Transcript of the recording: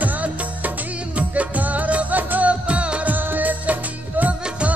ساٿ مون کي ڪارو وڳو پارائي ڇڏي. تو.